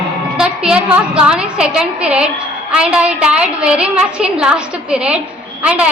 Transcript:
That fear was gone in second period, and I tired very much in last period, and I